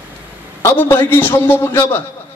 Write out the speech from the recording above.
Abo bahai khe sombhob wngkha ba?